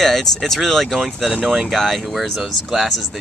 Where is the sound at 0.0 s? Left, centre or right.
Centre.